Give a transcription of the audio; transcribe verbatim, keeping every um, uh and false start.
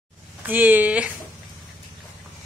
J.